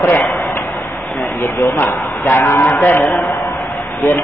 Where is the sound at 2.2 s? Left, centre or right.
Left.